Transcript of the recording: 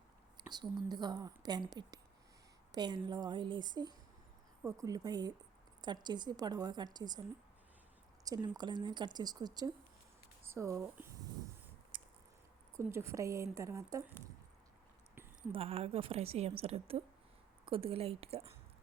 So ముందుగా pan పెట్టి ప్యాన్లో ఆయిల్ వేసి ఒక ఉల్లిపాయ కట్ చేసి పొడవుగా కట్ చేశాను. చిన్న ముక్కలైనా కట్ చేసుకోవచ్చు. సో కొంచెం ఫ్రై అయిన తర్వాత బాగా ఫ్రై చేయవసరద్దు, కొద్దిగా లైట్గా.